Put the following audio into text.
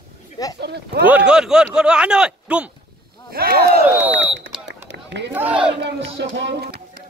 Good good good good. हान्नु डुम। सफल।